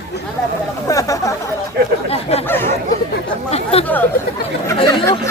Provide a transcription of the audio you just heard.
நல்லா இருக்கிற. ஐயோ.